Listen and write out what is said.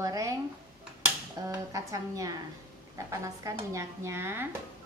Goreng kacangnya. Kita panaskan minyaknya.